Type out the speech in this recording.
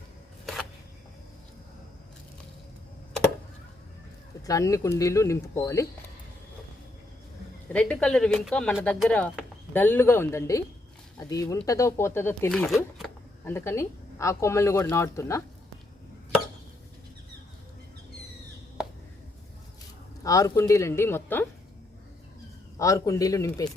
ఇట్లా అన్ని కుండీలు నింపుకోవాలి. రెడ్ కలర్ వింకా మన దగ్గర డల్లుగా ఉందండి, అది ఉంటుందో పోతుందో తెలియదు, అందుకని ఆ కొమ్మల్ని కూడా నాటుతున్నా. 6 కుండీలండి మొత్తం, 6 కుండీలు నింపేసా.